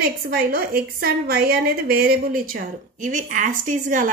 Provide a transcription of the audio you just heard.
X వైలో X and why అనేది variable ఇచ్చారు. ఇవి యాస్టీస్గా.